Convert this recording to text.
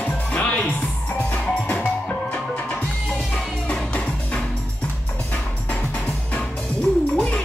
Nice.